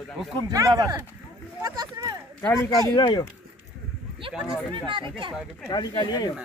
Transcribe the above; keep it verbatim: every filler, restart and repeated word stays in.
हुकुम जिन्दाबाद। काली काली ल यो। काली काली यो।